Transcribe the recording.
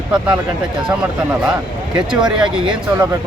24 ಗಂಟೆ ಕೆಲಸ ಮಾಡ್ತಾನಲ್ಲ, ಹೆಚ್ಚುವರಿಯಾಗಿ ಏನು ಸೌಲಭ್ಯ?